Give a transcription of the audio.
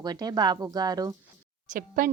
ఒకటే బాబుగారు. చెప్పండి.